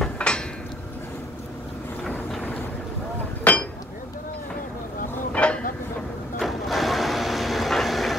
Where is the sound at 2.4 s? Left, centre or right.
Left.